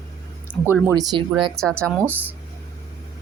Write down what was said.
গোলমরিচের গুঁড়া 1 চা চামচ।